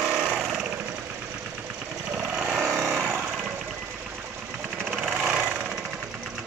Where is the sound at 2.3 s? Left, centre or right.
Centre.